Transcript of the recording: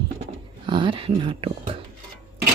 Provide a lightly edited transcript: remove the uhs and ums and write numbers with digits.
আর নাটক।